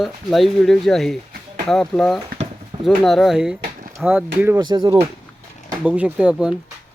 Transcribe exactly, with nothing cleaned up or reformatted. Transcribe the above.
Live video जे आहे, हा आपला जो नारळ आहे, हा दीड वर्षाचा रोप बघू शकतो आपण.